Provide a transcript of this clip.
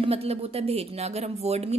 मतलब होता है भेजना। अगर हम वर्ड में।